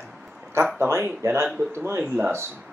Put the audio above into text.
එකක් තමයි ජනාධිපතිතුමා ඉල්ලා අස්වීම.